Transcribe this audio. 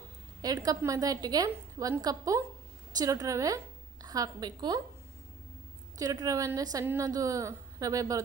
2 cup ಮೈದಾ ಹಿಟ್ಟಿಗೆ 1 ಕಪ್ಪು ಚಿರೋಟಿ ರವೆ ಹಾಕಬೇಕು. ಚಿರೋಟಿ ರವೆ ಅಂದರೆ ಸಣ್ಣದು ರವೆ ಬರುತ್ತೆ.